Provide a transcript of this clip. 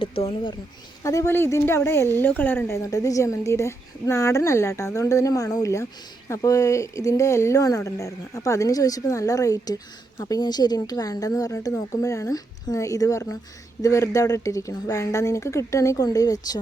എടുത്തോന്ന് പറഞ്ഞു. അതേപോലെ ഇതിന്റെ അവിടെ യെല്ലോ കളർ ഉണ്ടായിരുന്നു കേട്ടോ. ഇത് ജമന്തിയുടെ നാടനല്ല കേട്ടോ, അതുകൊണ്ട് തന്നെ മണവുമില്ല. അപ്പോൾ ഇതിന്റെ യെല്ലോ ആണ് അവിടെ ഉണ്ടായിരുന്നത്. അപ്പോൾ അതിന് ചോദിച്ചപ്പോൾ നല്ല റേറ്റ്. അപ്പോൾ ഞാൻ ശരി എനിക്ക് വേണ്ടെന്ന് പറഞ്ഞിട്ട് നോക്കുമ്പോഴാണ് ഇത് പറഞ്ഞു, ഇത് വെറുതെ അവിടെ ഇട്ടിരിക്കണം, വേണ്ട നിനക്ക് കിട്ടുകയാണെങ്കിൽ കൊണ്ടുപോയി വെച്ചോ.